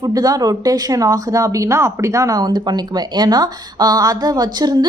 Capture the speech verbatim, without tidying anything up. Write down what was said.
Food தான் rotation ஆகுதா அப்படின்னா அப்படி தான் நான் வந்து பண்ணிக்குவேன். ஏன்னா அதை வச்சுருந்து.